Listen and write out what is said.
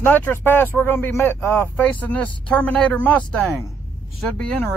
Nitrous Pass, we're going to be facing this Terminator Mustang. Should be interesting.